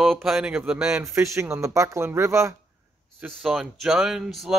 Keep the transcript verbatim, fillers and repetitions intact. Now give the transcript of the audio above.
Oil painting of the man fishing on the Buckland River. It's just signed Jones.